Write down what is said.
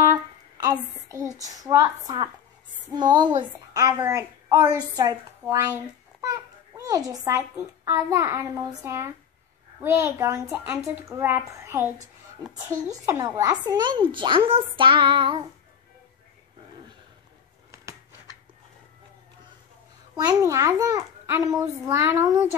As he trots up, small as ever and oh so plain. But we are just like the other animals now. We're going to enter the grub cage and teach them a lesson in jungle style. When the other animals land on the